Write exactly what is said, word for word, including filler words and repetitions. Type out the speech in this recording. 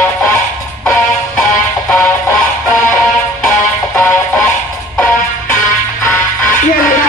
ये।